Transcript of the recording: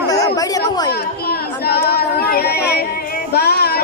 बैठ जा।